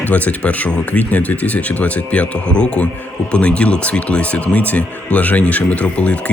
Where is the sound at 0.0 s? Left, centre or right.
Left.